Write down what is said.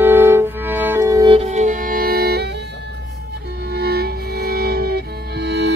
(no speech)